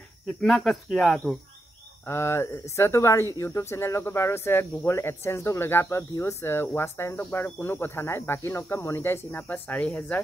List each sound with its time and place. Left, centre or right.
0.5 s speech: centre
2.0 s speech: left